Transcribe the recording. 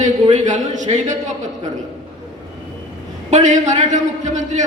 गोळी घालून शहीदत्व पत्करलं. पण हे मराठा मुख्यमंत्री.